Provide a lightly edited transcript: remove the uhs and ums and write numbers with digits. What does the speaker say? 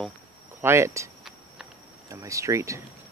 Quiet on my street.